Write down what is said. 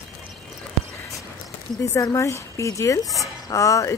These are my pigeons.